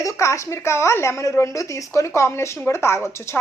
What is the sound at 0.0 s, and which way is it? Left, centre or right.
A woman's voice, left.